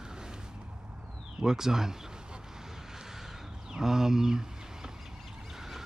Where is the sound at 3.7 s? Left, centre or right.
Centre.